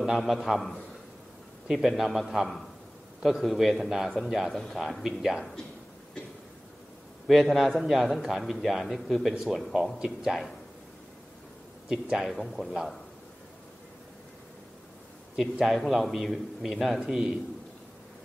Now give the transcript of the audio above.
นามธรรม ที่เป็นนามธรรม ก็คือเวทนาสัญญาสังขารวิญญาณ เวทนาสัญญาสังขารวิญญาณนี่คือเป็นส่วนของจิตใจ จิตใจของคนเรา จิตใจของเรามีหน้าที่